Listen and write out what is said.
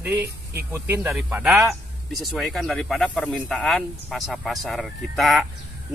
Diikutin daripada disesuaikan daripada permintaan pasar-pasar kita.